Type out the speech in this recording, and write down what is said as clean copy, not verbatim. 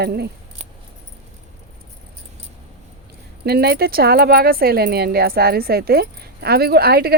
అండి. నిన్నైతే చాలా బాగా సేల్ అయినాయండి ఆ శారీస్ అయితే. అవి కూడా.